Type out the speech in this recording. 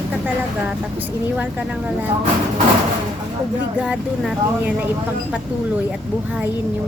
Ka talaga, tapos iniwan ka ng lalaki, obligado natin yan na ipagpatuloy at buhayin yung